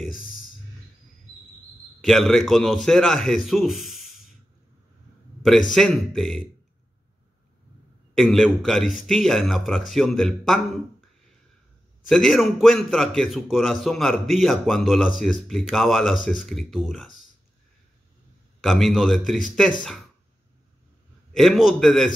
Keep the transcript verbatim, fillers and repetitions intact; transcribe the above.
Que al reconocer a Jesús presente en la Eucaristía, en la fracción del pan, se dieron cuenta que su corazón ardía cuando las explicaba las Escrituras. Camino de tristeza. Hemos de